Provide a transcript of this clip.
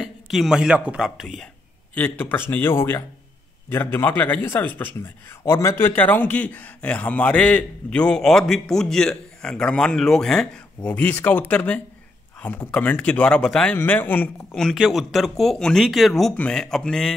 की महिला को प्राप्त हुई है? एक तो प्रश्न ये हो गया। जरा दिमाग लगाइए साहब इस प्रश्न में। और मैं तो ये कह रहा हूं कि हमारे जो और भी पूज्य गणमान्य लोग हैं वो भी इसका उत्तर दें, हमको कमेंट के द्वारा बताएं। मैं उनके उत्तर को उन्हीं के रूप में अपने